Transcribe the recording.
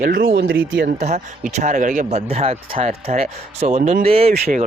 ಎಲ್ಲರೂ ಒಂದು ರೀತಿಯಂತಹ ವಿಚಾರಗಳಿಗೆ ಬದ್ಧರಾಗ್ತಾ ಇರ್ತಾರೆ. ಸೊ ಒಂದೊಂದೇ ವಿಷಯಗಳು.